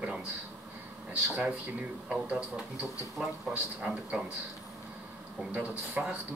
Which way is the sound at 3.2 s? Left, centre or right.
Centre.